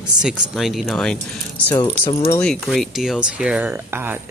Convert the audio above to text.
$6.99. So some really great deals here at